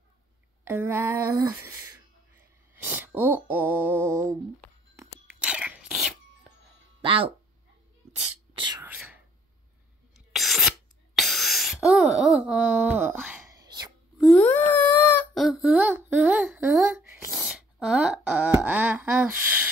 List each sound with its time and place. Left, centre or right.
0.7 s female singing: centre
1.5 s speech: centre
2.7 s a sound: centre
4.9 s crunch: centre
7.0 s speech: right
8.8 s whispering: centre
10.1 s a sound: centre
14.1 s wail: centre